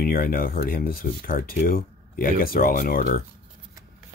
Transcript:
I know I've heard of him. This was card 2. Yeah, I guess they're all in order.